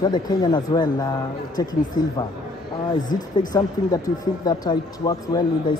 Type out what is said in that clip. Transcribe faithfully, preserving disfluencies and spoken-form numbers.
You had a Kenyan as well uh, taking silver. Uh, is it something that you think that uh, it works well with the